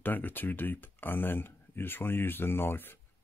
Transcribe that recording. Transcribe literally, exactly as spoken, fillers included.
Don't go too deep, and then you just want to use the knife.